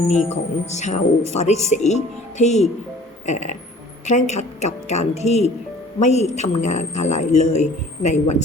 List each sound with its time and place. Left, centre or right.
0.7 s a man's voice: centre